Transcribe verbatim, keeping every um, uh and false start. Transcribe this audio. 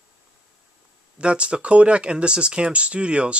That's the codec, and this is CamStudio.